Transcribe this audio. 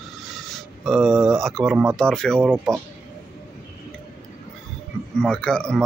أكبر مطار في أوروبا.